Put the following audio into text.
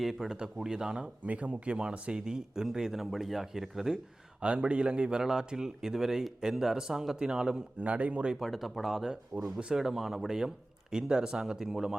ஏற்படுத்தக்கூடியதான மிக முக்கியமான செய்தி இன்றைய தினம் வெளியாகி இருக்கிறது. அதன்படி இலங்கை வரலாற்றில் இதுவரை எந்த அரசாங்கத்தினாலும் நடைமுறைப்படுத்தப்படாத ஒரு விசேடமான விடயம் இந்த அரசாங்கத்தின் மூலமாக.